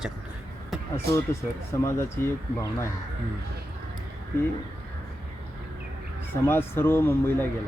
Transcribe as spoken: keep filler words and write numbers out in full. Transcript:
असं होतं सर, समाजाची एक भावना आहे की समाज सर्व मुंबईला गेला.